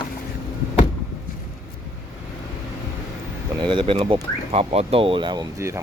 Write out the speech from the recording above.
ตัวนี้ก็จะเป็นระบบพับออโต้แล้วผมที่ทำ